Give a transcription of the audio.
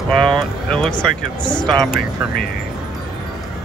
Well, it looks like it's stopping for me.